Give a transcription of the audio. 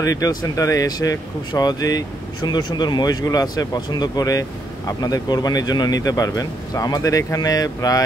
Retail সেন্টারে এসে খুব সহজেই সুন্দর সুন্দর মহিষগুলো আছে, পছন্দ করে আপনাদের কোরবানির জন্য নিতে পারবেন। তো আমাদের এখানে প্রায়